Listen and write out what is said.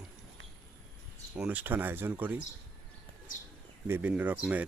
অনুষ্ঠান আয়োজন করি, বিভিন্ন রকমের।